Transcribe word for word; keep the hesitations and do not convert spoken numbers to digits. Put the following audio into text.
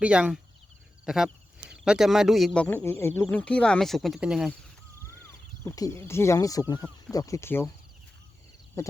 หรือยัง นะครับ เราจะมาดูอีกบอกนึงไอ้ลูกนึงที่ว่าไม่สุกมันจะเป็นยังไง ลูกที่ที่ยังไม่สุกนะครับดอกเขียวๆเราจะ